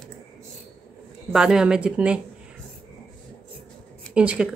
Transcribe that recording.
बाद में हमें जितने इंच के